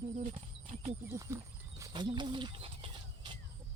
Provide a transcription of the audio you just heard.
Ayan, ayan.